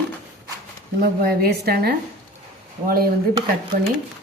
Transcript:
நம்ம வேஸ்ட்டான ஓலையை வந்து இப்படி கட் பண்ணி.